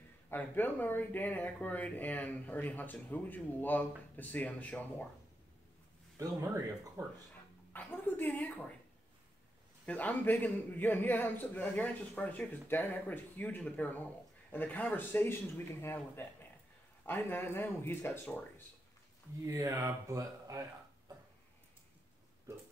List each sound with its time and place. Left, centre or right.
0.3 s speech: left
6.4 s speech: right
7.7 s a woman's voice: left
9.8 s speech: left
19.4 s speech: right